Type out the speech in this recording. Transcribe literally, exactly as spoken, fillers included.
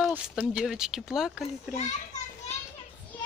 Там девочки плакали прям.